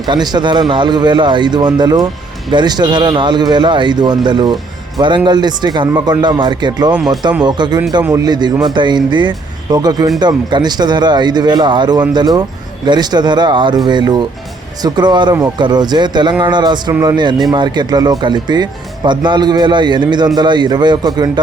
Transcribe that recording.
కనిష్ట ధర 4,500, గరిష్ట ధర 4,500. వరంగల్ డిస్టిక్ హన్మకొండ మార్కెట్లో మొత్తం ఒక క్వింటం ఉల్లి దిగుమతి అయింది. ఒక క్వింటం కనిష్ట ధర 5,600, గరిష్ట ధర 6,000. శుక్రవారం ఒక్కరోజే తెలంగాణ రాష్ట్రంలోని అన్ని మార్కెట్లలో కలిపి 14,821 క్వింటాల్.